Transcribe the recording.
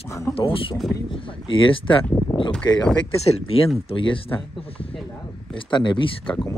Espantoso. Y esta, lo que afecta es el viento y esta nevisca, como